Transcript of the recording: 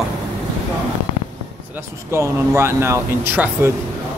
So that's what's going on right now in Trafford.